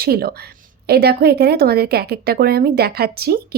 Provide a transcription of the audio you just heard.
ছিল। এই দেখো, এখানে তোমাদেরকে এক একটা করে আমি দেখাচ্ছি।